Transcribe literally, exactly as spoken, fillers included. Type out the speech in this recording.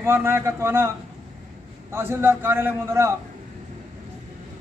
కుమార్ నాయకత్వాన తహసీల్దార్ కార్యాలయం ముందర.